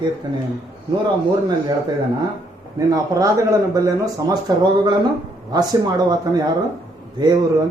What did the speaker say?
ಕೀರ್ತನೆ 103ನಲ್ಲಿ ಹೇಳ್ತಾ ಇದ್ದಾನ, ನಿನ್ನ ಅಪರಾಧಗಳನ್ನು ಬಲ್ಲೆನು, ಸಮಸ್ತ ರೋಗಗಳನ್ನು ವಾಸಿ ಮಾಡುವಾತನು ಯಾರು? ದೇವರು.